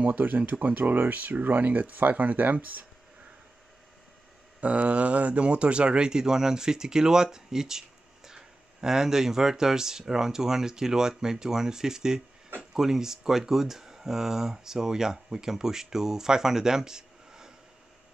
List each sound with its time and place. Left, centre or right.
0.0 s speech: right
4.6 s speech: right; by 17.5 s centre